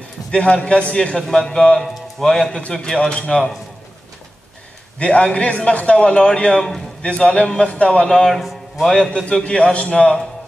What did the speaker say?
د هر کس یې خدمتګار، وایه ته څوک یې آشنا. د انګریز مخ ته ولاړ یم، د ظالم مخ ته ولاړ، وایه ته څوک یې آشنا.